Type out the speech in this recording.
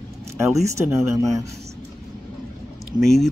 At least another month. Maybe.